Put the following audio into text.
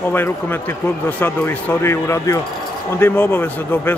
Ovaj rukometni klub do sada u istoriji uradio, onda ima obavezu da obezbedi.